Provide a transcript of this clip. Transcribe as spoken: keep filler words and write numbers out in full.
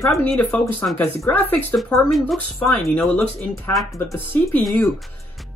Probably need to focus on, because the graphics department looks fine, you know, it looks intact, but the C P U,